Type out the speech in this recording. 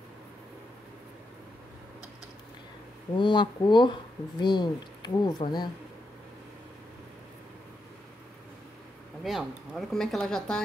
Uma cor vinho, uva, né? Tá vendo? Olha como é que ela já tá.